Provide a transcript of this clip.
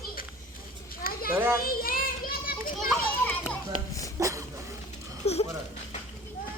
तळ्यात. परत.